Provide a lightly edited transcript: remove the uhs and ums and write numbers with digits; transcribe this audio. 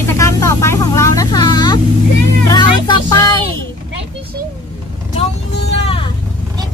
กิจกรรมต่อไปของเรานะคะ เราจะไป ไป fishing ลงเรือ